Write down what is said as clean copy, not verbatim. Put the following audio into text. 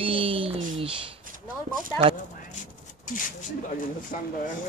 Nói bốt đó. Xanh rồi.